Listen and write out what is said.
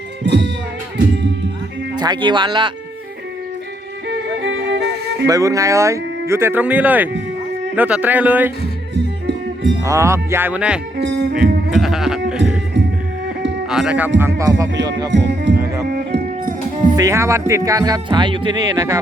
ฉายกี่วันละ ใบบุญไงเอ้ยอยู่แต่ตรงนี้เลย เนอะแต่เตรเลย อ๋อยายมันแน่ นี่ นะครับอังเปาภาพยนตร์ครับผมนะครับ4-5 วันติดกันครับฉายอยู่ที่นี่นะครับ